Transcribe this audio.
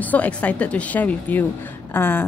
So excited to share with you.